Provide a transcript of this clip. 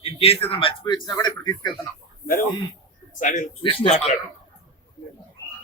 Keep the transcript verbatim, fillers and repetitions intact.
In case ఏదైనా మర్చిపోయి వచ్చినా కూడా ఇప్పుడు తీసుకెళ్తున్నాం. మేడం, ఒకసారి చూసి మాట్లాడండి.